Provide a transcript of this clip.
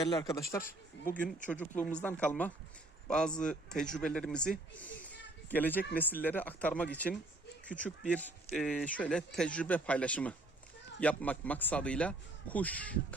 Değerli arkadaşlar, bugün çocukluğumuzdan kalma bazı tecrübelerimizi gelecek nesillere aktarmak için küçük bir şöyle tecrübe paylaşımı yapmak maksadıyla kuş